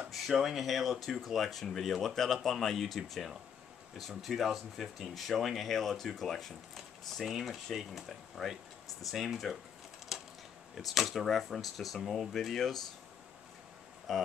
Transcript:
Showing a Halo 2 collection video. Look that up on my YouTube channel. It's from 2015. Showing a Halo 2 collection. Same shaking thing, right? It's the same joke. It's just a reference to some old videos.